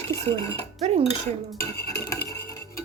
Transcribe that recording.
Солі. Перемішуємо.